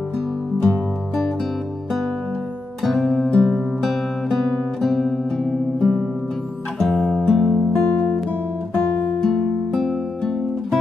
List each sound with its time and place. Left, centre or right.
2.8 s guitar: centre
3.3 s music: centre
7.7 s guitar: left
9.2 s music: centre